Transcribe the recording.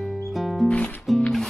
(no speech)